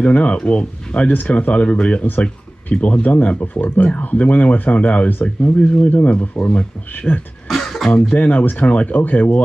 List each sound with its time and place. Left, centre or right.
0.0 s speech: left
7.4 s a sound: centre
8.1 s speech: left